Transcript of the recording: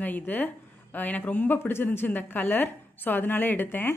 இது எனக்கு ரொம்ப பிடிச்சிருந்துச்சி இந்த கலர். ஸோ அதனால எடுத்தேன்.